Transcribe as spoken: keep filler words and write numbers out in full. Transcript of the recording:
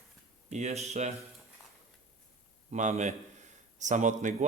I jeszcze mamy samotny głaz.